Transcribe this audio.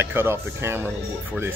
I cut off the camera for this.